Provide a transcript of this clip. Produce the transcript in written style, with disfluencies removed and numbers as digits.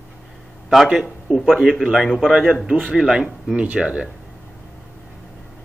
ताकि ऊपर एक लाइन ऊपर आ जाए, दूसरी लाइन नीचे आ जाए।